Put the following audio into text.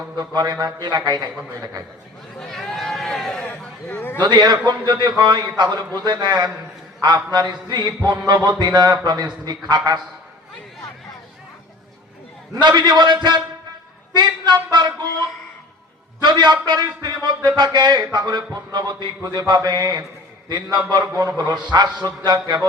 করে না, এলাকায় নাই, অন্য এলাকায়। যদি এরকম যদি হয় তাহলে বুঝে নেন আপনার স্ত্রী পুণ্যবতী না, আপনার স্ত্রী খাটাস। নবীজি বলেছেন 3 নম্বর গুণ যদি আপনার স্ত্রীর মধ্যে থাকে তাহলে পুণ্যবতী খুঁজে পাবেন। 3 নম্বর গুণ হলো সাজসজ্জা কেবল।